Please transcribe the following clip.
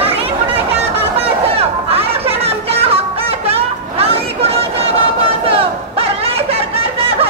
नाही कुणाच्या बापाचं, आरक्षण आमच्या हक्काचं. नाही कुणाच्या बापाचं. भरलाय सरकारचा.